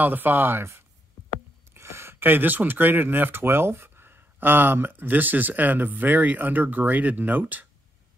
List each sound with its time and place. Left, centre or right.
0.0 s speech: right